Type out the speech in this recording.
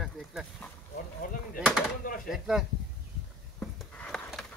Bekle. Oradan mı? Oradan dolaş. Bekle.